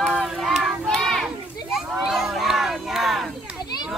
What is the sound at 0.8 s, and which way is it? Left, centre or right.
Children playing, centre.